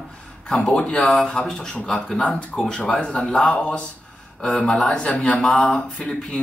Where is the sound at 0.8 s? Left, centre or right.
Left.